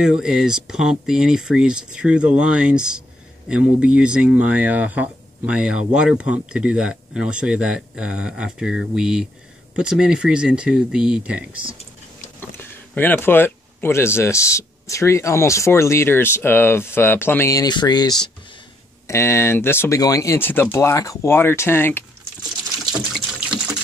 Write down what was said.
Do is pump the antifreeze through the lines, and we'll be using my water pump to do that, and I'll show you that after we put some antifreeze into the tanks. We're gonna put, what is this, almost 4 liters of plumbing antifreeze, and this will be going into the black water tank.